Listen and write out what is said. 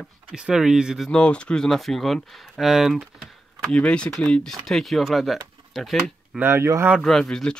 It's very easy, there's no screws or nothing on, and you basically just take it off like that. Okay, now your hard drive is literally